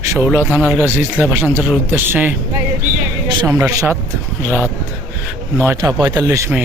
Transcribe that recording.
শৌলা থানার কাছে ইসলা ভাসানচরের উদ্দেশ্যে সম্রাট 7, রাত 9টা 45।